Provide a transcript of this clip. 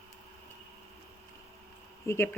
ಹೀಗೆ.